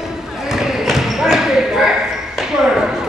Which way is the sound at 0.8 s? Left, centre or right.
Centre.